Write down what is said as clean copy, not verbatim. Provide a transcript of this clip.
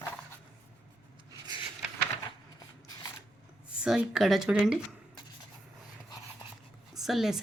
So ఇక్కడ చూడండి, so less.